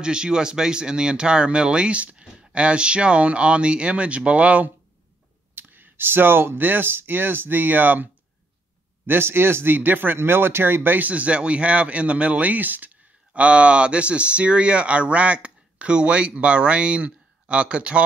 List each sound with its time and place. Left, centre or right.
0.0 s speech: right
5.5 s speech: right
9.0 s speech: right
9.8 s speech: right
10.1 s speech: right
11.0 s speech: right